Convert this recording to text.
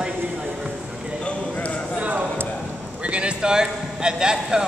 Light, green light first, okay? So we're gonna start at that cone.